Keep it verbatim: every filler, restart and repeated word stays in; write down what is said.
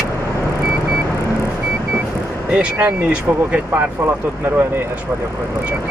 És enni is fogok egy pár falatot, mert olyan éhes vagyok, hogy no csak.